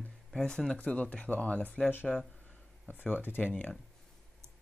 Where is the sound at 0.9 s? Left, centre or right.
Left.